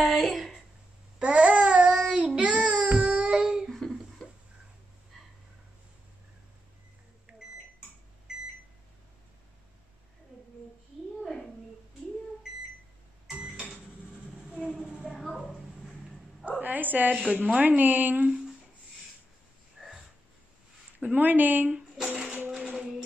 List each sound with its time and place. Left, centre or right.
0.0 s a sound: centre
1.2 s baby cry: right
2.4 s child singing: right
3.7 s a sound: centre
7.3 s microwave oven: right
14.5 s a sound: centre
15.3 s bow-wow: centre
16.6 s bow-wow: right
17.3 s speech: right
19.8 s a sound: centre
21.0 s speech: right
21.9 s music: centre